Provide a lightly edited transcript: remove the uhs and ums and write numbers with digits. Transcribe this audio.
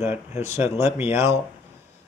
That has said, let me out.